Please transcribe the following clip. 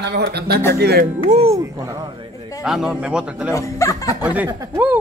La mejor cantante aquí de. Ah, no, me bota el teléfono. Hoy sí.